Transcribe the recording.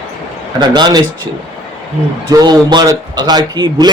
একটা গান এসেছিল, জো উমর কি ভুলে।